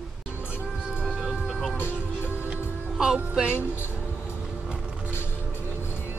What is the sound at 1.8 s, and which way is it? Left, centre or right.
Speech, right.